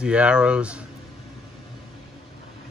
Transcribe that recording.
The arrows.